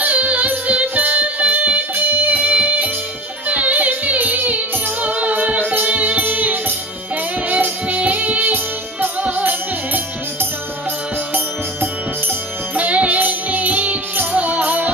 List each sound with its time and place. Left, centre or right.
0.0 s music: right
12.7 s music: right